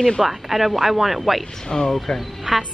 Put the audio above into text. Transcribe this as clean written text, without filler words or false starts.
Painted black. I want it white. Oh, okay. Has